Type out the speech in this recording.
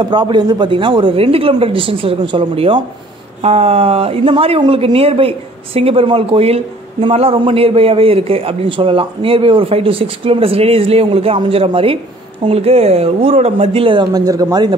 Property வந்து பார்த்திங்கன்னா ஒரு 2 கிலோமீட்டர் டிஸ்டன்ஸில் இருக்குன்னு சொல்ல முடியும். இந்த மாதிரி உங்களுக்கு நியர்பை சிங்கப்பெருமாள் கோயில் இந்த மாதிரிலாம் ரொம்ப நியர்பையாகவே இருக்குது அப்படின்னு சொல்லலாம். நியர்பை ஒரு 5 to 6 kilometres ரேடியஸ்லேயே உங்களுக்கு அமைஞ்சிற மாதிரி உங்களுக்கு ஊரோட மத்தியில் அமைஞ்சிருக்க மாதிரி இந்த.